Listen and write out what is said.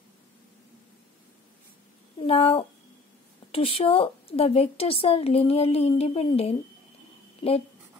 Now, to show the vectors are linearly independent, let